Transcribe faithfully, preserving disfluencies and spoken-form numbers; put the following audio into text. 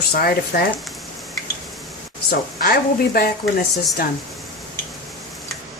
Side of that. So I will be back when this is done.